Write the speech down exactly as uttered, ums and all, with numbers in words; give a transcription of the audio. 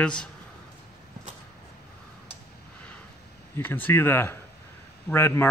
You can see the red mark.